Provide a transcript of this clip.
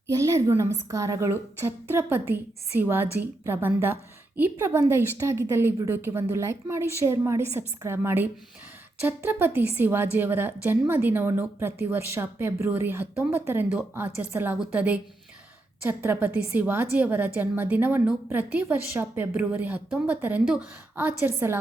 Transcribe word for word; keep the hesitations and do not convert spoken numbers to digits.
ಎಲ್ಲರಿಗೂ ನಮಸ್ಕಾರಗಳು. ಛತ್ರಪತಿ ಶಿವಾಜಿ ಪ್ರಬಂಧ. ಈ ಪ್ರಬಂಧ ಇಷ್ಟ ಆಗಿದ್ದಲ್ಲಿ ವಿಡಿಯೋಕ್ಕೆ ಒಂದು ಲೈಕ್ ಮಾಡಿ, ಶೇರ್ ಮಾಡಿ, ಸಬ್ಸ್ಕ್ರೈಬ್ ಮಾಡಿ. ಛತ್ರಪತಿ ಶಿವಾಜಿಯವರ ಜನ್ಮದಿನವನ್ನು ಪ್ರತಿ ವರ್ಷ ಫೆಬ್ರವರಿ ಹತ್ತೊಂಬತ್ತರಂದು ಆಚರಿಸಲಾಗುತ್ತದೆ. ಛತ್ರಪತಿ ಶಿವಾಜಿಯವರ ಜನ್ಮದಿನವನ್ನು ಪ್ರತಿ ವರ್ಷ ಫೆಬ್ರವರಿ ಹತ್ತೊಂಬತ್ತರಂದು ಆಚರಿಸಲಾಗುತ್ತದೆ.